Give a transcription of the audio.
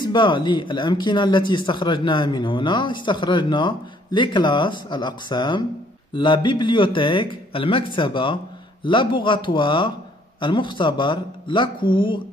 بالنسبة للأمكنة التي استخرجناها من هنا، استخرجنا les classes الأقسام، la bibliothèque المكتبة، laboratoire المختبر، la cour.